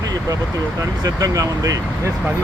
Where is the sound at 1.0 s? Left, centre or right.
Right.